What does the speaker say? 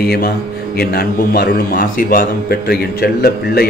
நிச்சயமா என் அன்பும் அருளும் ஆசீர்வாதம் பெற்ற என் செல்ல பிள்ளை.